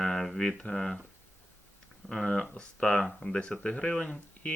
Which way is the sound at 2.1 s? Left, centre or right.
Centre.